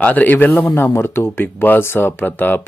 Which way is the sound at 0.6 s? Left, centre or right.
Left.